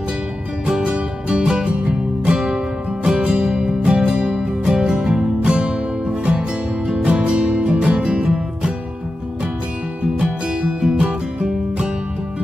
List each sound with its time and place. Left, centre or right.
0.7 s music: centre
7.1 s music: right
10.6 s music: centre